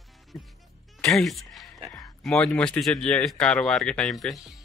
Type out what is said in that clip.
Guys मौज मस्ती चल रही है इस कारोबार के टाइम पे।